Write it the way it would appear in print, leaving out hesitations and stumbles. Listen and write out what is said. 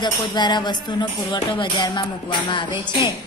દ્વારા વસ્તુનો પુરવઠો બજારમાં મૂકવામાં આવે છે.